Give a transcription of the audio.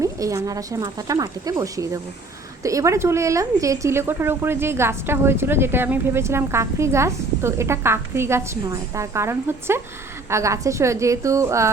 এই আনারসের মাথাটা মাটিতে বসিয়ে দেবো। তো এবারে চলে এলাম যে চিলেকোঠার উপরে যে গাছটা হয়েছিল, যেটা আমি ভেবেছিলাম কাকড়ি গাছ, তো এটা কাকড়ি গাছ নয়। তার কারণ হচ্ছে গাছে যেহেতু